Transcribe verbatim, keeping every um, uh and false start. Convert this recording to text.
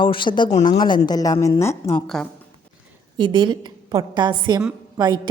ഔഷധ ഗുണങ്ങൾ എന്തെല്ലാമെന്ന് നോക്കാം. ഇതിൽ പൊട്ടാസ്യം, വൈറ്റ.